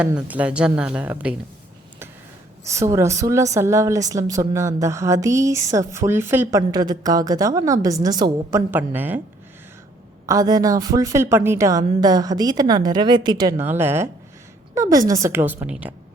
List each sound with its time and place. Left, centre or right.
0.0 s a woman's voice: centre
2.6 s speech: centre
10.2 s speech: centre